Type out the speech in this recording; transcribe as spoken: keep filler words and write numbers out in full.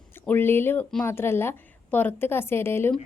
ഉള്ളിൽ മാത്രമല്ല, പുറത്ത് കസേരയിലും.